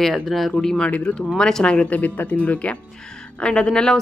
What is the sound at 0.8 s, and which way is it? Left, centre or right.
A woman's voice, left.